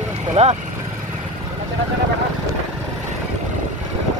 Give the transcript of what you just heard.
चला.